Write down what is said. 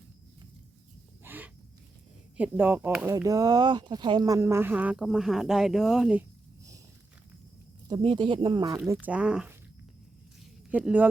เห็ดดอกออกแล้วเด้อถ้าใครมันมาหาก็มาหาได้เด้อนี่ แต่มีแต่เห็ดน้ำหมากเด้อจ้า เห็ดเหลือง